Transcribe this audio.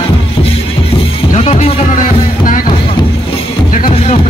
ᱡᱚᱛᱚ ᱴᱤᱢ ᱜᱮ ᱱᱚᱰᱮ ᱛᱟᱦᱮᱸ ᱠᱚᱜ᱾ ᱪᱮᱠᱟᱛᱮ ᱱᱤᱛᱚᱜ।